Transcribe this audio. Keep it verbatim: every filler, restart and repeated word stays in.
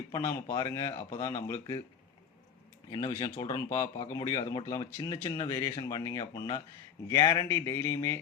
இப்போ நாம் பாருங்கள், அப்போ தான் நம்மளுக்கு என்ன விஷயம் சொல்கிறேன்னு பா பார்க்க முடியும். அது மட்டும் இல்லாமல் சின்ன சின்ன வேரியேஷன் பண்ணீங்க அப்படின்னா கேரண்டி டெய்லியுமே.